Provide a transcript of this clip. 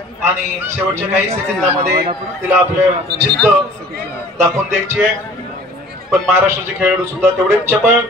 आणि शेवटच्या काही सेकंदामध्ये तिला आपल्या जिद्द दाखवून द्यायची आहे. पण महाराष्ट्राचे खेळाडू सुद्धा तेवढेच चपळ.